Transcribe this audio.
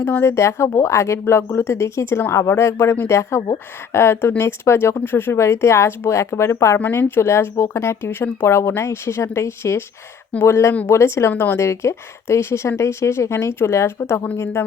তোমাদের দেখাবো, আগের ব্লগগুলোতে দেখিয়েছিলাম, আবারও একবার আমি দেখাবো। তো নেক্সট বার যখন শ্বশুরবাড়িতে আসবো, একেবারে পার্মানেন্ট চলে আসবো, ওখানে আর টিউশন পড়াবো না, এই সেশনটাই শেষ বলেছিলাম তোমাদেরকে। তো এই সেশনটাই শেষ, এখানেই চলে আসবো। তখন কিন্তু।